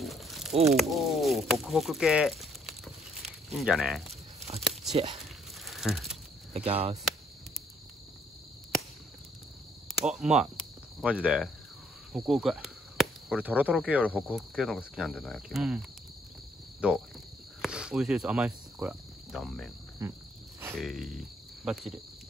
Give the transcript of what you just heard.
おお。おお、ホクホク系。いいんじゃね？あっち。いただきます。あ、うまい。マジで？ホクホク。これトロトロ系よりホクホク系のが好きなんだよな、焼き芋。うん。どう？美味しいです。甘いです、これ。断面。うん。バッチリ。